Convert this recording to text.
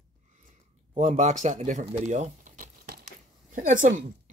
We'll unbox that in a different video. I got some